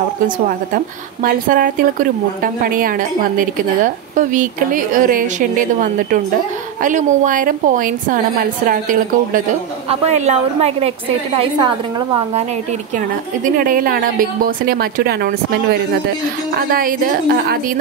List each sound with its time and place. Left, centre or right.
1.2 s a woman's voice: right
9.3 s a woman's voice: right
13.6 s a woman's voice: right